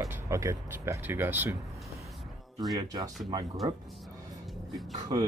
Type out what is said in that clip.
I'll get back to you guys soon. Readjusted my grip because